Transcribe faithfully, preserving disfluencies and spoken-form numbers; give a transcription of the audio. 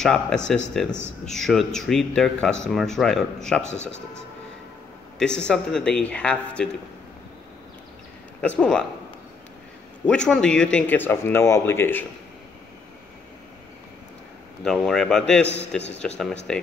Shop assistants should treat their customers right, or shop assistants. This is something that they have to do. Let's move on. Which one do you think is of no obligation? Don't worry about this. This is just a mistake.